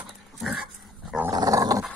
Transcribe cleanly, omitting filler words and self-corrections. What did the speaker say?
(no speech)